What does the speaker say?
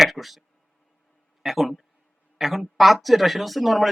Add করছে। এখন এখন পাথ যেটা সেটা হচ্ছে নর্মালি।